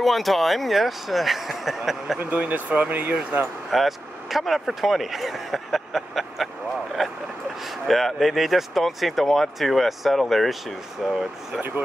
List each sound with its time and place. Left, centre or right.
0.0 s speech: centre
2.1 s speech: centre
3.7 s speech: centre
7.0 s vehicle: centre
7.6 s speech: centre